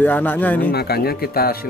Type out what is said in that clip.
Anaknya ini. Makanya kita.